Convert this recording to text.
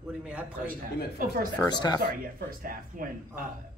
What do you mean? I played. He meant Oh, first half. First half. Sorry, yeah, first half when.